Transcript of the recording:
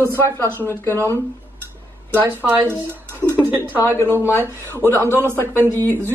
Nur zwei Flaschen mitgenommen. Vielleicht fahre ich die Tage nochmal. Oder am Donnerstag, wenn die